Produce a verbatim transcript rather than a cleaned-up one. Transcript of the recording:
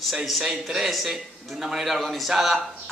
seis seis uno tres de una manera organizada.